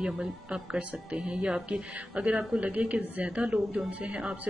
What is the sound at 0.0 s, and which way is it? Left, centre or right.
A woman's voice, centre.